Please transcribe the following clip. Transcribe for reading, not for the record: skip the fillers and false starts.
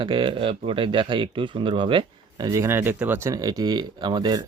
আপনাকে পুরোটাই দেখাই একটু সুন্দরভাবে। যেখানে দেখতে পাচ্ছেন এটি আমাদের।